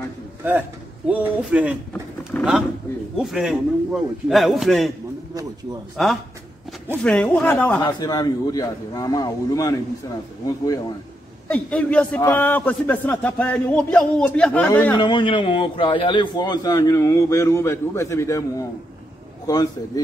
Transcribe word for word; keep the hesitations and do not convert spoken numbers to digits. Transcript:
Eh, wo wo firi he? Ha? Wo firi he? Eh, wo firi he? Ha? Wo firi he? Wo ha da wa ha. Ase ma mi wo di ase. Mama wo luma na bi sena se. Wo so yɛ wan. Ei, ewiase paa Kwasi bɛsena tapa ni wo bia wo wo bia ha da ya. Wo nyina mo nyina mo kra yalefoɔ nsan nwene wo bɛ wo bɛ wo bɛ sɛ bi da mu. Concert.